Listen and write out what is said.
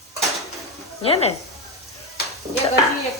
હે ને? એક હજી એક.